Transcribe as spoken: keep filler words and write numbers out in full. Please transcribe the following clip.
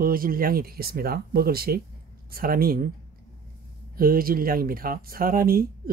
어질량이 되겠습니다. 먹을 식, 사람인 어질량입니다. 사람이.